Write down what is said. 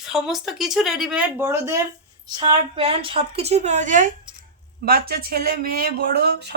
সমস্ত কিছু রেডিমেড, বড়দের শার্ট প্যান্ট সব কিছুই পাওয়া যায়, বাচ্চা ছেলে মেয়ে বড়।